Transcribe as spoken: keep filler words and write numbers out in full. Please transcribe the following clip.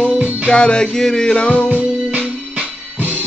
Gotta get it on.